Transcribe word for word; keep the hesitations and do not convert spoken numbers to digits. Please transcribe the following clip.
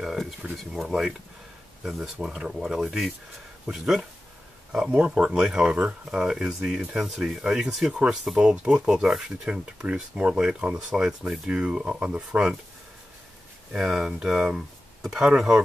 uh, is producing more light than this one hundred watt L E D, which is good. Uh, more importantly, however, uh, is the intensity. Uh, you can see, of course, the bulbs, both bulbs actually tend to produce more light on the sides than they do on the front. And um, the pattern, however,